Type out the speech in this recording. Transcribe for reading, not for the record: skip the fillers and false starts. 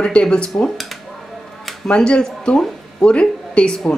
1 table spoon, மஞ்சள் தூள் 1 teaspoon.